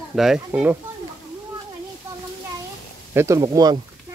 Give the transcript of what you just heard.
ไหนมึงดู ต้นบักม่วงอันนี้ต้นลำไย ไหนต้นบักม่วง